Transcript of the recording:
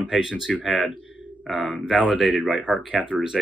Patients who had validated right heart catheterization.